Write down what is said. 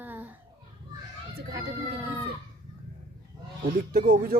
ওদিক থেকে অভিযোগ।